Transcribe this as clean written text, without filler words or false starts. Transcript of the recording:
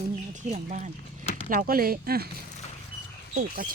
นะที่หลังบ้าน เราก็เลยอ่ะ ปลูกกระ